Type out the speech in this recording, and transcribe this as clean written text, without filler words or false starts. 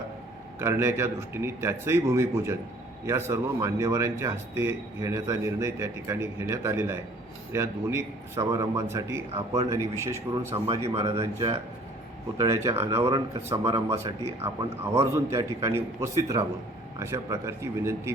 करण्याच्या दृष्टीने त्याचंही भूमिपूजन या सर्व मान्यवरांच्या हस्ते घेण्याचा निर्णय त्या ठिकाणी घेण्यात आलेला आहे. या दोन्ही समारंभांसाठी आपण आणि विशेष करून संभाजी महाराजांच्या पुतळ्याच्या अनावरण समारंभासाठी आपण आवर्जून त्या ठिकाणी उपस्थित राहावं, अशा प्रकारची विनंती.